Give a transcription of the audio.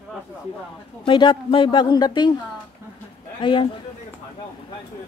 May bagong dating. Ayan.